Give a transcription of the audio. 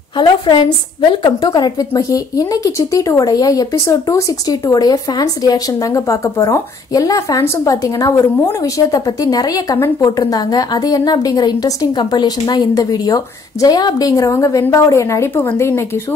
Hello friends, welcome to connect with Mahi. இன்னைக்கு சித்தி 2 உடைய எபிசோட் 262 உடைய ஃபேன்ஸ் ரியாக்ஷன் தாங்க பார்க்க போறோம். எல்லா ஃபேன்ஸும் பார்த்தீங்கன்னா ஒரு 3 விஷயத்தை பத்தி நிறைய கமெண்ட் போட்டிருந்தாங்க. அது என்ன அப்படிங்கிற இன்ட்ரெஸ்டிங் கம்பைலேஷன் தான் இந்த வீடியோ. ஜெயா அப்படிங்கிறவங்க வெண்பாவுடைய நடிப்பு வந்து இன்னைக்கு